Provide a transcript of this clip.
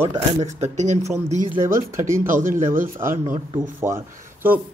What I'm expecting, and from these levels, 13,000 levels are not too far. So